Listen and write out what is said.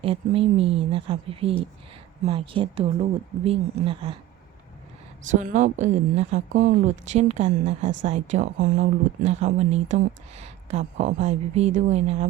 แอดไม่มีนะคะพี่ๆมาแค่ตัวรูดวิ่งนะคะ ส่วนรอบอื่นนะคะ ก็หลุดเช่นกันนะคะ สายเจาะของเราหลุดนะคะ วันนี้ต้อง กราบขออภัยพี่ๆด้วยนะคะ